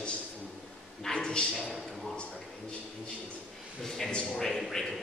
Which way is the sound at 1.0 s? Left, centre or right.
Centre.